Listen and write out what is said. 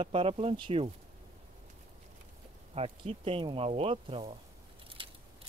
Para plantio. Aqui tem uma outra, ó.